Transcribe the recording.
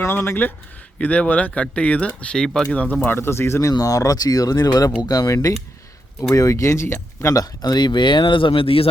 വേണമെന്നുണ്ടെങ്കിൽ ഇതേപോലെ കട്ട് ചെയ്ത് ഷേപ്പാക്കി നിർത്തുമ്പോൾ അടുത്ത സീസണിൽ നിറച്ച് എറിഞ്ഞിൽ പോലെ പൂക്കാൻ വേണ്ടി ഉപയോഗിക്കുകയും ചെയ്യാം. കണ്ടോ, അതിൽ ഈ വേനൽ സമയത്ത് ഈ